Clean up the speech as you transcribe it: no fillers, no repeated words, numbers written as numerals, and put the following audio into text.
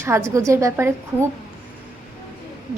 সাজগোজের ব্যাপারে খুব।